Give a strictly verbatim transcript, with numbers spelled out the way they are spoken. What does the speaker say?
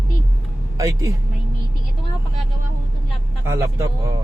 I T. May meeting. Ito nga ho, paggagawa ho itong laptop. Ah, laptop. Kasi doon. Oh.